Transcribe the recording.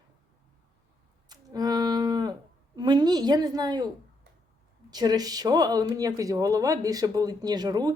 Мені, я не знаю через що, але мені якось голова більше болить, ніж руки.